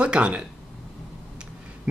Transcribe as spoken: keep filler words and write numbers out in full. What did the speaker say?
Click on it.